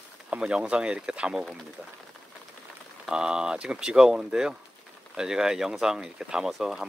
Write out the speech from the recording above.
한번 영상에 이렇게 담아봅니다. 지금 비가 오는데요. 제가 영상 이렇게 담아서.